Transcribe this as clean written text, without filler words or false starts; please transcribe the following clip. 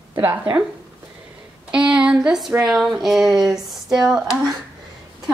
The bathroom. And this room is still a